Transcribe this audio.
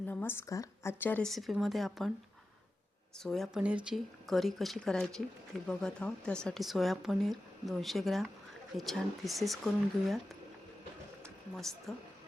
नमस्कार, आजच्या रेसिपीमध्ये आपण सोया पनीरची करी कशी करायची ते बघत आहोत. त्यासाठी सोया पनीर 200 ग्रॅम हे छान पीसेस करून घेऊयात मस्त.